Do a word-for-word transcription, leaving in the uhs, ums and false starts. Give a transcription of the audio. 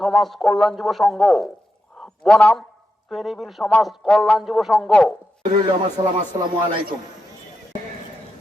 সমাজ কল্যাণ যুব সংঘ বনাম ফেনিবিল সমাজ কল্যাণ যুব সংঘ। রইল আমার সালাম, আসসালামু আলাইকুম।